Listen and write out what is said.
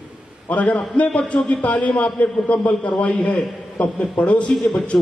और अगर अपने बच्चों की तालीम आपने मुकम्मल करवाई है तो अपने पड़ोसी के बच्चों।